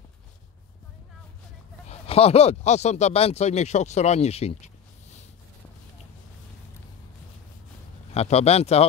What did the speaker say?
Hallod? Azt mondta Bence, hogy még sokszor annyi sincs. Hát ha Bence